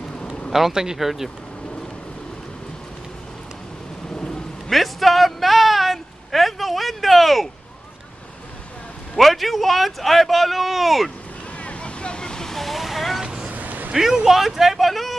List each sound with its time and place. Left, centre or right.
0.5 s speech: centre
4.1 s quack: left
4.6 s a sound: centre
9.1 s a man's voice: centre
11.6 s waves: left
12.5 s vehicle: centre
13.2 s vehicle: centre
13.5 s vehicle: right
13.9 s speech: centre